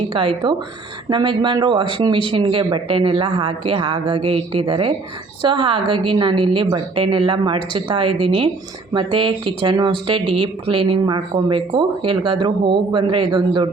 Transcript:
ಆಯಿತು. ನಮ್ಮ ಯಜಮಾನ್ರು ವಾಷಿಂಗ್ ಮಿಷಿನ್ಗೆ ಬಟ್ಟೆನೆಲ್ಲ ಹಾಕಿ ಹಾಗಾಗೆ ಇಟ್ಟಿದ್ದಾರೆ. ಸೊ ಹಾಗಾಗಿ ನಾನಿಲ್ಲಿ ಬಟ್ಟೆನೆಲ್ಲ ಮಡ್ಚುತ್ತಾ ಇದ್ದೀನಿ. ಮತ್ತು ಕಿಚನು ಅಷ್ಟೇ ಡೀಪ್ ಕ್ಲೀನಿಂಗ್ ಮಾಡ್ಕೊಬೇಕು. ಎಲ್ಲಿಗಾದರೂ ಹೋಗಿ ಬಂದರೆ ಇದೊಂದು ದೊಡ್ಡ.